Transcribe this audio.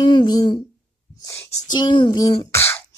String bean. String bean.